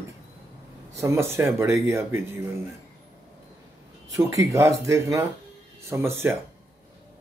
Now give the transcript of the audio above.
समस्याएं बढ़ेगी आपके जीवन में। सूखी घास देखना समस्या।